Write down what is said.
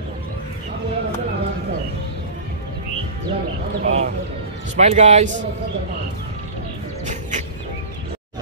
Smile, guys.